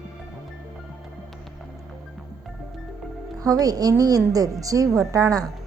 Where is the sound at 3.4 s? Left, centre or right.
Right.